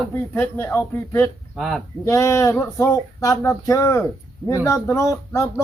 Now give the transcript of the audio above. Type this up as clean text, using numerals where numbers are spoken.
ពីភេទ ម៉ែឪពីភេទ បាទ និយាយរត់សោកតាមដើមឈើ មានដើមត្នោត ដើម